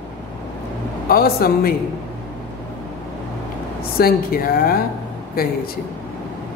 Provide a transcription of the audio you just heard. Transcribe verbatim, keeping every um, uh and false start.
અસમય સંખ્યા કહે છે.